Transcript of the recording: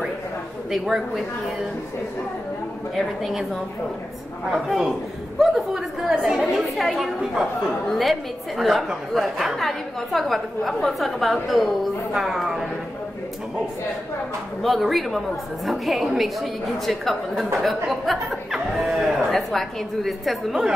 They work with you. Everything is on point. How's the food? Well, the food is good. Let me tell you. Let me tell. No, look, I'm not even gonna talk about the food. I'm gonna talk about those mimosas. Margarita mimosas. Okay, make sure you get your couple of those. Yeah. That's why I can't do this testimonial.